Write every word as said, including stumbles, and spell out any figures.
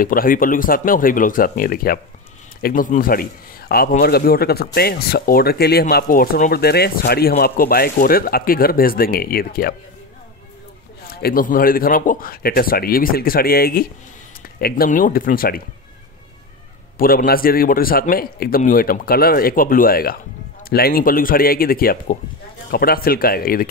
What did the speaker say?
पूरा हैवी पल्लू के साथ में और हैवी ब्लाउज के साथ में। ये देखिए आप, एकदम सुंदर साड़ी। आप हमारे अभी ऑर्डर कर सकते हैं। ऑर्डर के लिए हम आपको व्हाट्सएप नंबर दे रहे हैं। साड़ी हम आपको बाय कोरियर आपके घर भेज देंगे। ये देखिए आप, एकदम सुंदर साड़ी दिखा रहा हूँ आपको, लेटेस्ट साड़ी। ये भी सिल्क की साड़ी आएगी, एकदम न्यू डिफरेंट साड़ी, पूरा बनारसी जरी बॉर्डर के साथ में, एकदम new item. Colour aqua blue आएगा, लाइनिंग पल्लू की साड़ी आएगी। देखिए आपको कपड़ा सिल्क आएगा। ये देखिए।